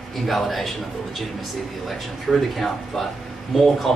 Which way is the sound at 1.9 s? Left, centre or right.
Centre.